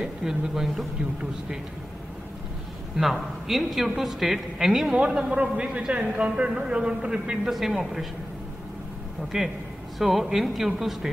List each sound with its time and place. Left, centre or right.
0.0 s a woman's voice: centre
3.0 s a woman's voice: centre
5.3 s a man's voice: right; by 8.1 s centre
9.3 s a man's voice: centre